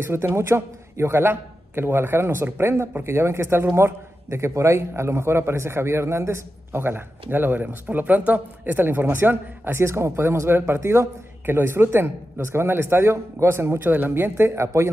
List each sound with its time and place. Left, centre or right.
0.0 s a man's voice: right
9.8 s a man's voice: right
11.4 s a man's voice: right